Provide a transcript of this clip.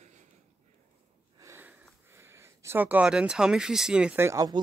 It's our garden. Tell me if you see anything. I will.